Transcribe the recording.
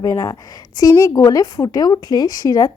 না। চিনি গলে ফুটে উঠলে শিরা।